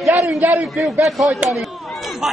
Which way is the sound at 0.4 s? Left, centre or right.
Right.